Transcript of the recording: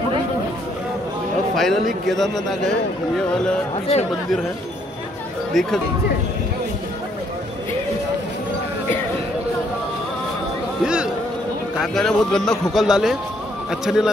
अब फाइनली केदारनाथ आ गए। ये वाला पीछे मंदिर है, देख। काका ने बहुत गंदा खोकल डाले, अच्छा नहीं लगा।